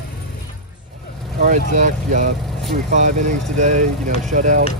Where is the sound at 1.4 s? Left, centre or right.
Right.